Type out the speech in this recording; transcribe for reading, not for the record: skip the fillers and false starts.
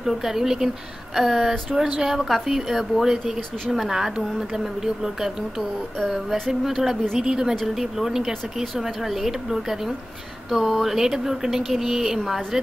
Upload कर रही हूँ, लेकिन स्टूडेंट्स जो है वो काफ़ी बोल रहे थे कि सोल्यूशन बना दूँ, मतलब मैं वीडियो अपलोड कर दूँ। तो वैसे भी मैं थोड़ा बिज़ी थी तो मैं जल्दी अपलोड नहीं कर सकी, सो मैं थोड़ा लेट अपलोड कर रही हूँ। तो लेट अपलोड करने के लिए माजरत।